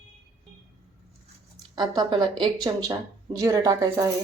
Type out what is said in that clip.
आता आपल्याला 1 चमचा जिरं टाकायचं आहे.